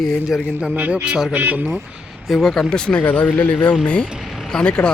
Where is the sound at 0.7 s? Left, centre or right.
Right.